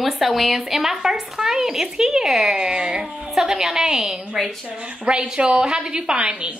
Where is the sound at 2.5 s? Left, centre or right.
Centre.